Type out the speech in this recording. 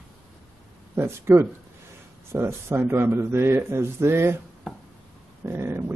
That's good. So that's the same diameter there as there. And we